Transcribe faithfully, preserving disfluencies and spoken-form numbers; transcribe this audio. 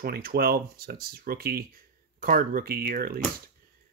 twenty twelve, so that's his rookie, card rookie year at least.